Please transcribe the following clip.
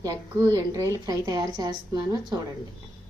Egg ఎండ్రాయిల్ fry తయారు చేస్తున్నాను, చూడండి.